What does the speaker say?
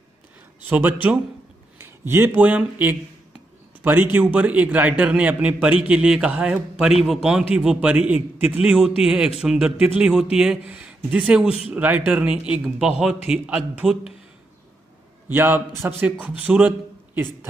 सो बच्चों, ये पोएम एक परी के ऊपर एक राइटर ने अपने परी के लिए कहा है। परी वो कौन थी? वो परी एक तितली होती है, एक सुंदर तितली होती है, जिसे उस राइटर ने एक बहुत ही अद्भुत या सबसे खूबसूरत।